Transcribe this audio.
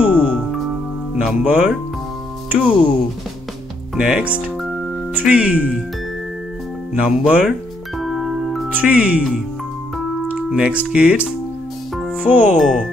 Number 2. Next, 3. Number 3. Next kids, 4.